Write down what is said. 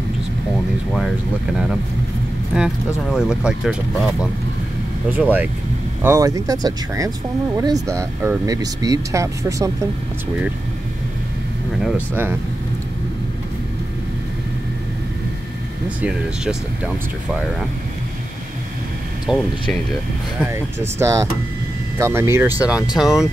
I'm just pulling these wires, looking at them. Doesn't really look like there's a problem. Those are like, oh, I think that's a transformer. What is that? Or maybe speed taps for something? That's weird. Never noticed that. This unit is just a dumpster fire, huh? Told him to change it. All right, just got my meter set on tone.